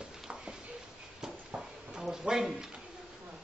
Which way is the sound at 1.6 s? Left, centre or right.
Centre.